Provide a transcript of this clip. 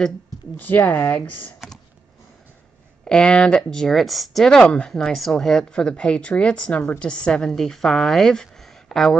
The Jags. And Jarrett Stidham, nice little hit for the Patriots, numbered to 75. Our